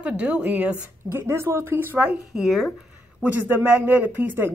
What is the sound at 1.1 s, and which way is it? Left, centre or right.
A woman's voice, right.